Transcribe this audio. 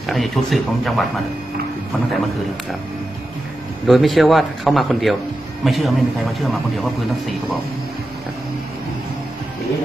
ให้ชุดสืบของจังหวัดมาเลย มันตั้งแต่เมื่อคืนแล้ว ครับ โดยไม่เชื่อว่าเขามาคนเดียว ไม่เชื่อไม่มีใครมาเชื่อมาคนเดียวว่าปืนทั้งสี่กระบอก